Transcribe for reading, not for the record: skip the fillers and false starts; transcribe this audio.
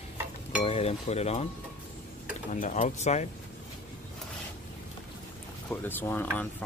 Go ahead and put it on the outside. Put this one on from